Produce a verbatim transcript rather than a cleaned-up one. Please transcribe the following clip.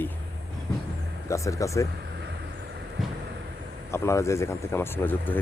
গাছের কাছে। আপনারা যে যেখান থেকে আমার সঙ্গে যুক্ত হয়ে।